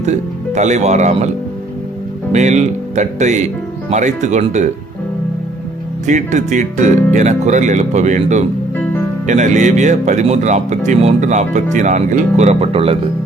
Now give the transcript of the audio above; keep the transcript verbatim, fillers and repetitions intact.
தலைவாராமல் மேல் தட்டை மறைத்து கொண்டு தீட்டு தீட்டு என குரல் எழுப்ப வேண்டும் என லேவிய பதிமூன்று நாற்பத்தி மூன்று நாற்பத்தி நான்கில் கூறப்பட்டுள்ளது.